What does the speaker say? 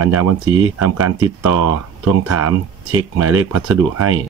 านยางวันศรีทำการติดต่อทวงถามเช็คหมายเลขพัสดุให้